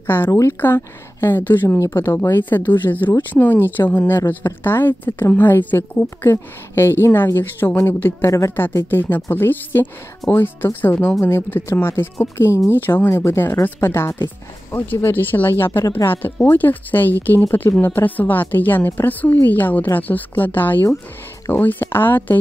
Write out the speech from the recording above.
Така рулька, дуже мені подобається, дуже зручно, нічого не розвертається, тримаються кубки, і навіть якщо вони будуть перевертатись десь на поличці, ось, то все одно вони будуть триматись кубки і нічого не буде розпадатись. Отже, вирішила я перебрати одяг, цей, який не потрібно прасувати, я не прасую, я одразу складаю. Ось, а те,